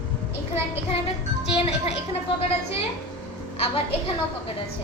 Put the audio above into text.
এখানে এখানে একটা চেন, এখানে এখানে পকেট আছে, আবার এখানেও পকেট আছে।